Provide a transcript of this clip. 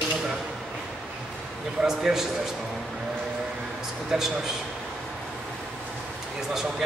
Minutach. Nie po raz pierwszy zresztą. Skuteczność jest naszą